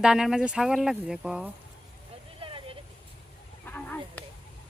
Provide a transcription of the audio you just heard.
ধানের মাঝে ছাগল লাগছে কো।